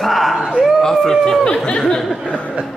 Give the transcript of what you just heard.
Hufflepuff.